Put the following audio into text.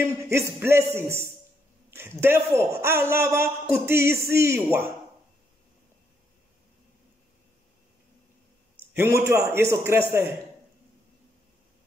His blessings. Therefore, a lava ku tiyisiwa. Hi n'wi twa Yesu Kreste.